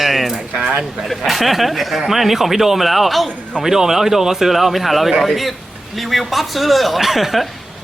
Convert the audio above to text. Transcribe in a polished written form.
แขวนกันแขวนกัน ไม่อันนี้ของพี่โดมไปแล้ว ของพี่โดมไปแล้วพี่โดมเขาซื้อแล้วไม่ทันแล้วพี่ก๊อฟ พี่รีวิวปั๊บซื้อเลยเหรอ?